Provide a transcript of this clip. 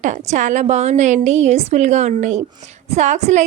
చాలా బాగున్నాయండి, యూస్ఫుల్గా ఉన్నాయి సాక్స్లు.